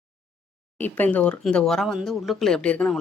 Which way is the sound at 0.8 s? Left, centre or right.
Left.